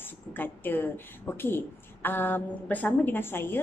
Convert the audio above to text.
Suku kata. Okey, bersama dengan saya.